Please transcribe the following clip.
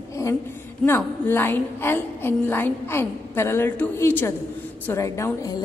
N. Now line L and line N parallel to each other. So write down L.